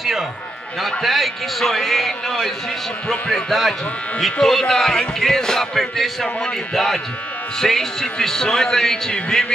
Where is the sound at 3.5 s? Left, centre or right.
Centre.